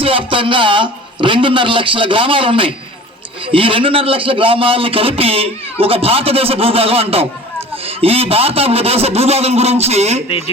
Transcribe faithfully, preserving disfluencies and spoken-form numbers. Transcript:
వ్యాప్తంగా రెండున్నర లక్షల గ్రామాలు ఉన్నాయి. ఈ రెండున్నర లక్షల గ్రామాలని కలిపి ఒక భారతదేశ భూభాగం అంటాం. ఈ భారతదేశ భూభాగం గురించి.